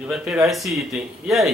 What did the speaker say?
E vai pegar esse item. E aí?